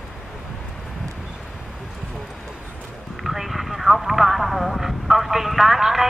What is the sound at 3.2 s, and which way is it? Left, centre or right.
Speech, centre.